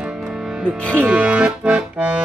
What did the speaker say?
Le krill.